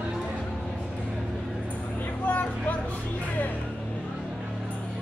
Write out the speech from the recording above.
Ебашь, борщи!